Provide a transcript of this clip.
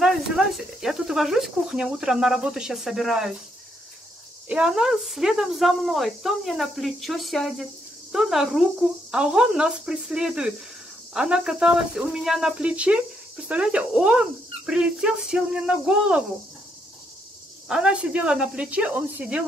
Она взялась, я тут вожусь в кухне, утром на работу сейчас собираюсь. И она следом за мной, то мне на плечо сядет, то на руку, а он нас преследует. Она каталась у меня на плече, представляете, он прилетел, сел мне на голову. Она сидела на плече, он сидел.